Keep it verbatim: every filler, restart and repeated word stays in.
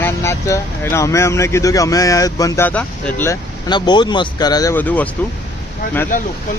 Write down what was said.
ના છે, એટલે અમે અમને કીધું કે અમે અહીંયા જ ભણતા હતા એટલે, અને બહુ જ મસ્ત કરે છે બધું વસ્તુ. મેં લોકલ.